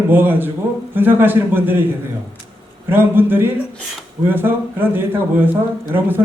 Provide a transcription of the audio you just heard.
모아가지고 분석하시는 분들이 계세요. 그런 분들이 모여서, 그런 데이터가 모여서 여러분 손.